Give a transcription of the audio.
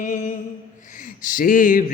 সে।